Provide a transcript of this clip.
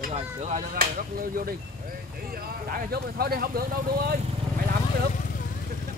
Được rồi, được rồi, được rồi, rót vô đi. Đã rồi chút thôi đi, không được đâu đua ơi. Mày làm không được.